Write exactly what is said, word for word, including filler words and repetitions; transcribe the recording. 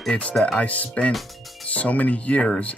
It's that I spent so many years.